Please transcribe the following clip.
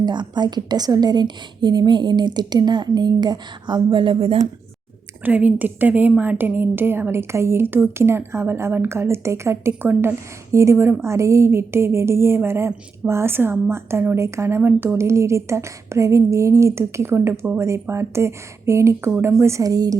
அப்பாகிட்ட சொல்லுறேன். இனிமே என்னை திட்டுனா நீங்க அவ்வளவுதான். பிரவீன் திட்டவே மாட்டேன் என்று அவளை கையில் தூக்கினான். அவள் அவன் கழுத்தை கட்டிக் கொண்டாள். இருவரும் அறையை விட்டு வெளியே வர வாசு அம்மா தன்னுடைய கணவன் தோளில் இடித்தாள். பிரவீன் வேணியை தூக்கிக் கொண்டு போவதை பார்த்து வேணிக்கு உடம்பு சரியில்லை.